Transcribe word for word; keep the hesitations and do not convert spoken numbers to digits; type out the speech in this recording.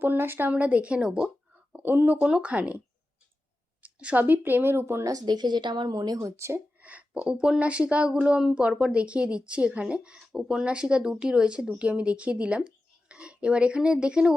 উপন্যাসটা আমরা দেখে নেব অন্য কোনো খানে। সবই প্রেমের উপন্যাস দেখে যেটা আমার মনে হচ্ছে। উপন্যাসিকাগুলো আমি পরপর দেখিয়ে দিচ্ছি। এখানে উপন্যাসিকা দুটি রয়েছে, দুটি আমি দেখিয়ে দিলাম। এবার এখানে দেখে নেব।